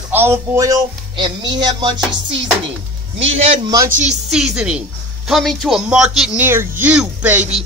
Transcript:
Olive oil and Meathead Munchie seasoning. Meathead Munchie seasoning. Coming to a market near you, baby.